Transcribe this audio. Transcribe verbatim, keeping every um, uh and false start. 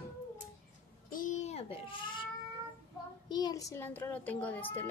Y a ver. Y el cilantro lo tengo de este lado.